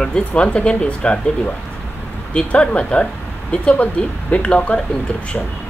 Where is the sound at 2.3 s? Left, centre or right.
Left.